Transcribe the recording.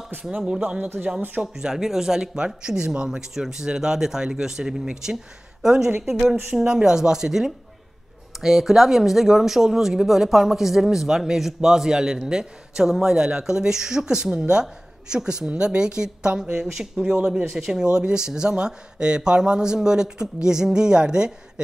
Kısmına burada anlatacağımız çok güzel bir özellik var. Şu dizimi almak istiyorum sizlere daha detaylı gösterebilmek için. Öncelikle görüntüsünden biraz bahsedelim. Klavyemizde görmüş olduğunuz gibi böyle parmak izlerimiz var mevcut bazı yerlerinde çalınmayla alakalı ve şu kısmında belki tam ışık duruyor olabilir, seçemiyor olabilirsiniz ama parmağınızın böyle tutup gezindiği yerde.